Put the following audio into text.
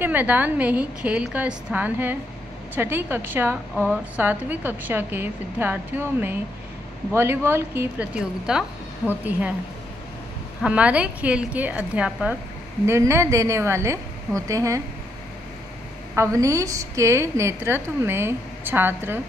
के मैदान में ही खेल का स्थान है। छठी कक्षा और सातवीं कक्षा के विद्यार्थियों में वॉलीबॉल की प्रतियोगिता होती है। हमारे खेल के अध्यापक निर्णय देने वाले होते हैं। अवनीश के नेतृत्व में छात्र।